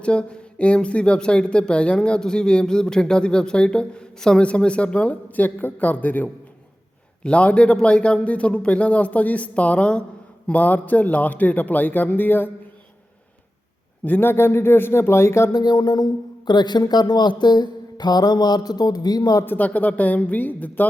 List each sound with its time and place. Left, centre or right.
0.0 s speech: centre
7.3 s a man's voice: centre
14.0 s speech: left
15.5 s a man's voice: left
18.3 s a man's voice: left
19.5 s a man's voice: left